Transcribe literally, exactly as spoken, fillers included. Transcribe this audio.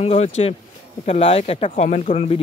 হচ্ছে একটা লাইক, একটা কমেন্ট করুন ভিডিও।